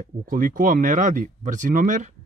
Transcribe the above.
Ukoliko vam ne radi brzinomer,